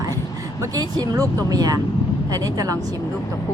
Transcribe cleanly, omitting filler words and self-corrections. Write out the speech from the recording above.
เมื่อกี้ชิมลูกตัวเมียทีนี้จะลองชิมลูกตัวผู้